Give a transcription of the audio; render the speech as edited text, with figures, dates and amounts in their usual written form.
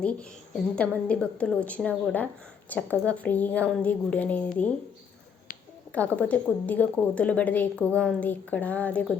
ఎంతమంది భక్తులు వచ్చినా కూడా చక్కగా ఫ్రీగా ఉంది గుడి అనేది. కాకపోతే కొద్దిగా కోతుల బెడద ఎక్కువగా ఉంది ఇక్కడ. అదే.